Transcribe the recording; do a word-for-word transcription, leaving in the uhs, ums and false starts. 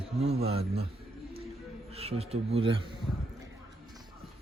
Ну ладно. Щось то буде.